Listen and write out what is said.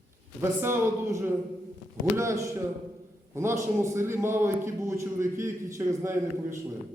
Весела дуже, гуляща. В нашому селі мало які були чоловіки, які через неї не пройшли.